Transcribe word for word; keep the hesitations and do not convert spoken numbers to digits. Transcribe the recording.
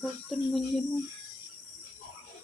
Bolton Manjana.